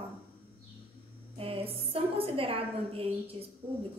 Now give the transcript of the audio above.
São considerados ambientes públicos.